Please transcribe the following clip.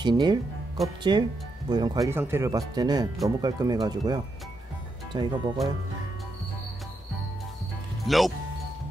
비닐, 껍질 뭐 이런 관리 상태를 봤을 때는 너무 깔끔해 가지고요. 자, 이거 먹어요. Nope.